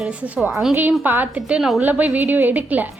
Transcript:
So அங்கேயும் பார்த்துட்டு நான் உள்ளே போய் வீடியோ எடுக்கல.